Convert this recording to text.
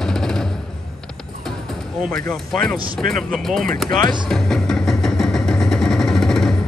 Oh my God, final spin of the moment, guys.